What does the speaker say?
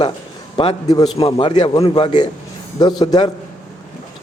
5 દિવસમાં માળિયા વન વિભાગે 10,000.